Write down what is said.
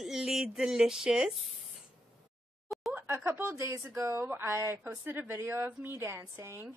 Delicious. A couple days ago, I posted a video of me dancing.